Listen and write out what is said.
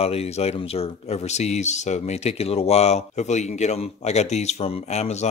Lot of these items are overseas, so it may take you a little while. Hopefully you can get them. I got these from Amazon.